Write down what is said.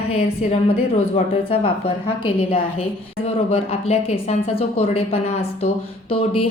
Hair सिरममध्ये रोज वॉटरचा वापर हा केलेला आहे. त्याचबरोबर आपल्या केसांचा जो कोरडेपणा असतो तो.